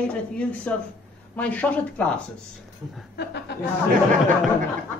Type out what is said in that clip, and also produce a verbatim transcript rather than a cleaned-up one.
Made use of my shuttered glasses.